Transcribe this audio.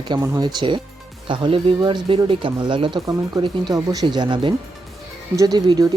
কেমন হয়েছে। তাহলে ভিউয়ার্স, ভিডিওটি কেমন লাগলো তো কমেন্ট করে কিন্তু অবশ্যই জানাবেন। যদি ভিডিওটি